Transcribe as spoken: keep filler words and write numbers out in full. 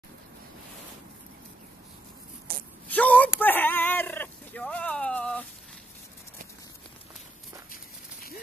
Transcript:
Super! Joo!